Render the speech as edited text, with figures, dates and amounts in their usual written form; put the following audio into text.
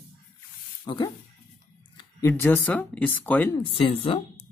Okay, it just its coil sense the.